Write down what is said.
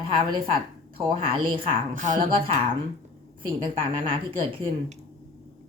ธานบริษัทโทรหาเลขาของเขาแล้วก็ถามสิ่งต่างๆ นานาที่เกิดขึ้น